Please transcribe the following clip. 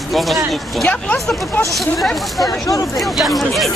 Я просто попрошу, щоб ви поставили, що робив.